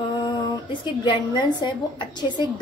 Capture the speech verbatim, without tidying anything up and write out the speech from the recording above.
इसके ग्रैन्यूल्स है वो अच्छे से।